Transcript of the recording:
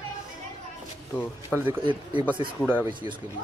तो पहले देखो एक बस स्क्रू ड्राइवर चाहिए उसके लिए।